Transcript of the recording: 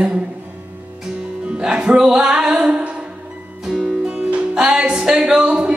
Back for a while. I expect open.